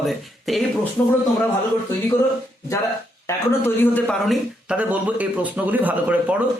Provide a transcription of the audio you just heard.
তো এই প্রশ্নগুলো তোমরা ভালো করে তৈরি করো। যারা এখনো তৈরি হতে পারোনি তাদের বলবো এই প্রশ্নগুলি ভালো করে পড়ো।